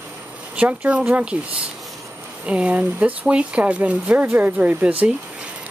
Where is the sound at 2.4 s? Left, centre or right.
Centre.